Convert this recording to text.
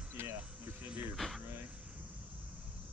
Yeah, no kidding. Here. Right.